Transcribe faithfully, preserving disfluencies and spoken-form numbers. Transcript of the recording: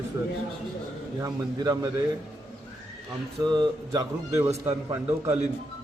ह्या मंदिरामध्ये आमचं जागरूक देवस्थान पांडवकालीन.